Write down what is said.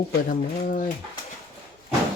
เปิดทำไม